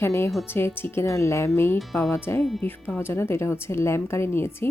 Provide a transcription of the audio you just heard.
এখানে হচ্ছে চিকেন আর ল্যামেই পাওয়া যায়, বিফ পাওয়া যায় না। তো এটা হচ্ছে ল্যাম্ব কারি নিয়েছি।